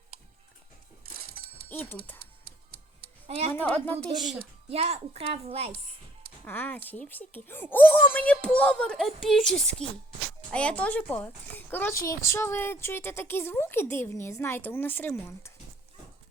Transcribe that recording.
І тут. А я краду Мене одна тисяча. Я украв весь. А, чіпсики. О, мені повар епічний. А я теж повар. Коротше, якщо ви чуєте такі звуки дивні, знайте, у нас ремонт.